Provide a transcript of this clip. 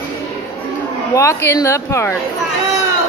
Walk in the park.